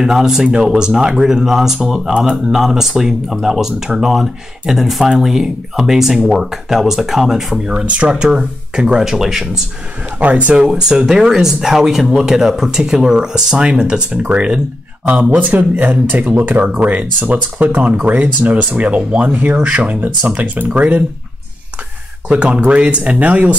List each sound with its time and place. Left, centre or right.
0.0 s speech: centre
7.6 s speech: right; by 9.5 s centre
10.1 s speech: right
10.7 s speech: centre; by 21.0 s right
22.3 s speech: right